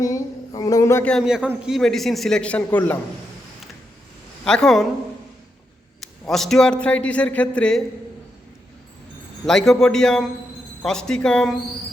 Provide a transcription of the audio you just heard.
উনাকে আমি এখন কি মেডিসিন সিলেকশন করলাম। এখন অস্টিওআর্থ্রাইটিসের ক্ষেত্রে লাইকোপোডিয়াম, কস্টিকাম,